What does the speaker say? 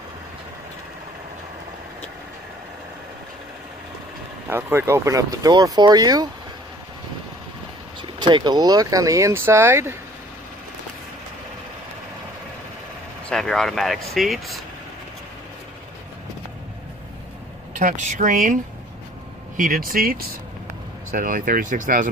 I'll quick open up the door for you so you can take a look on the inside. Just have your automatic seats, touch screen, heated seats. It's at only 36,000